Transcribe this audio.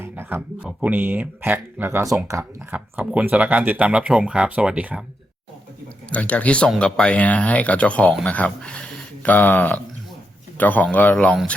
นะครับพรุ่งนี้แพ็คแล้วก็ส่งกลับนะครับ ขอบคุณสำหรับการติดตามรับชมครับ สวัสดีครับ หลังจากที่ส่งกลับไปนะให้กับเจ้าของนะครับ ก็ เจ้าของก็ลอง